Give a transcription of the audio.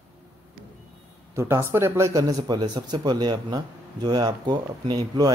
तो transfer apply करने से पहले सबसे पहले अपना जो है आपको अपने एम्प्लॉय।